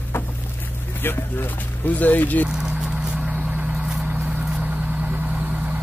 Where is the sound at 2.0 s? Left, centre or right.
Left.